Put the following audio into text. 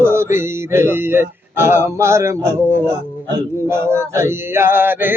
রে, আমার মন মজাইয়া রে।